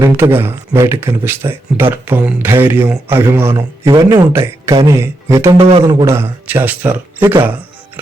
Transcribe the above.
మరింతగా బయటకు కనిపిస్తాయి. దర్పం, ధైర్యం, అభిమానం ఇవన్నీ ఉంటాయి. కానీ వితండవాదన కూడా చేస్తారు. ఇక